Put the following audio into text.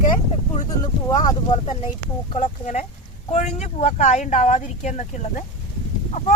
പുഴു തിന്ന് പോവുക, അതുപോലെ തന്നെ ഈ പൂക്കളൊക്കെ ഇങ്ങനെ കൊഴിഞ്ഞു പോവുക, കായ ഉണ്ടാവാതിരിക്കുക എന്നൊക്കെ ഉള്ളത്. അപ്പോൾ